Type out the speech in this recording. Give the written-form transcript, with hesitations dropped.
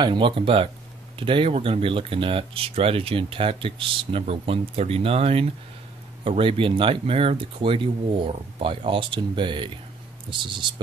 Hi, and welcome back. Today we're going to be looking at Strategy and Tactics number 139, Arabian Nightmare, the Kuwaiti War by Austin Bay. This is a